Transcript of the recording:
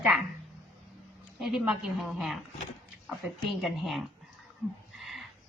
จ้ะ นี่ที่มากินแห้งๆ เอาไปปิ้งจนแห้ง